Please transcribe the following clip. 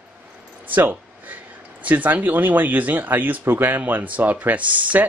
So, since I'm the only one using it, I use program 1. So I'll press set.